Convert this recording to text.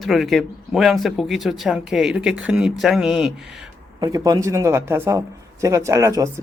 이렇게 모양새 보기 좋지 않게 이렇게 큰 잎장이 이렇게 번지는 것 같아서 제가 잘라 주었습니다.